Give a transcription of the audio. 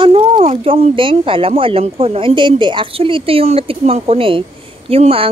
Ano, Jongdeng, kala mo alam ko, no? Hindi, hindi. Actually, ito yung natikman ko na eh. Yung